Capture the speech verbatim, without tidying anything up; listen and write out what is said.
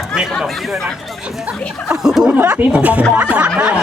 มีขนมที่ด้วยนะ ขนมปิ๊บปองปองสองเลย